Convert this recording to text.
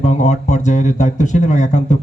এবং ওয়ার্ড পর্যায়ের দায়িত্বশীল এবং একান্ত।